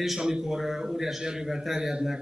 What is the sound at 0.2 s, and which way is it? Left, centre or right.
A man's voice, centre.